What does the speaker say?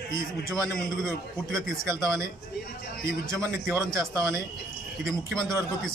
ఈ ఉద్యమాన్ని ముందుకు పూర్తిగా తీసుకెళ్తామని, ఈ ఉద్యమాన్ని తీవ్రం చేస్తామని, ఇది ముఖ్యమంత్రి వరకు.